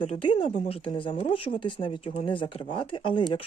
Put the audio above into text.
Людина, ви можете не заморочуватись, навіть його не закривати, але якщо